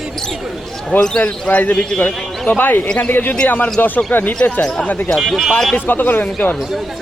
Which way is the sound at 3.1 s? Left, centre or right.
Left.